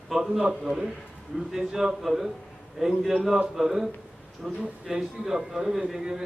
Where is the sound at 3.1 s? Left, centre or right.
Centre.